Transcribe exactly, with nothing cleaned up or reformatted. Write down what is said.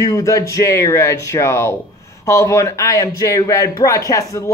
To the J-Red Show. Hello everyone, I am J-Red, broadcasting.